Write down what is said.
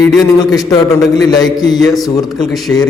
Video നിങ്ങൾക്ക് ഇഷ്ടമായിട്ടുണ്ടെങ്കിൽ like ചെയ്യുക, സുഹൃത്തുക്കൾക്ക് ഷെയർ.